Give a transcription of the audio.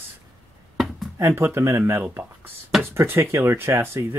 And put them in a metal box. This particular chassis,